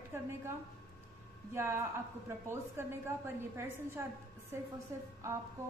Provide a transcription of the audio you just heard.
करने का या आपको प्रपोज करने का, पर ये पर्सन शायद सिर्फ और सिर्फ आपको।